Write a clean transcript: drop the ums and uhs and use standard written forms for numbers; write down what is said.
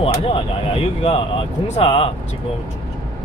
아니야. 여기가 공사 지금.